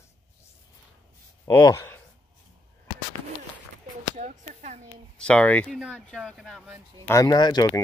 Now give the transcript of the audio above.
Oh. The jokes are coming. Sorry. Do not joke about Munchie. I'm not joking.